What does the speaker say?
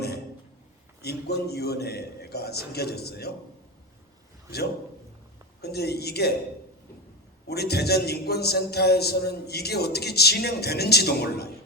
인권위원회가 생겨졌어요. 그죠? 근데 이게 우리 대전인권센터에서는 이게 어떻게 진행되는지도 몰라요.